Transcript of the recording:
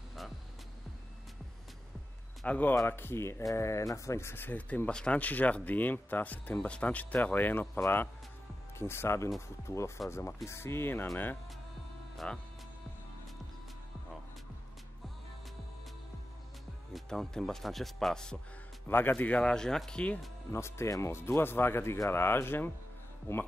Tá? Agora aqui na frente você tem bastante jardim, tá? Você tem bastante terreno para, quem sabe no futuro fazer uma piscina, né? Tá? Ó. Então tem bastante espaço. Vaga de garagem aqui, nós temos duas vagas de garagem, uma.